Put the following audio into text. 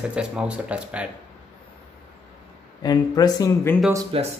Such as mouse or touchpad. And pressing Windows plus